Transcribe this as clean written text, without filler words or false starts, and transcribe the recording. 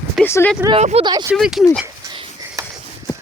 Пістолет треба подальше викинути.